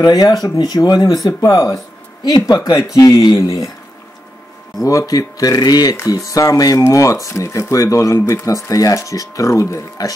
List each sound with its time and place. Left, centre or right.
0.0 s speech: left
1.5 s speech: left
4.8 s speech: left
5.9 s speech: left